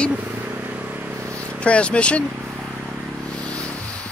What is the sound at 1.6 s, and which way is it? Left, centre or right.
Speech, left.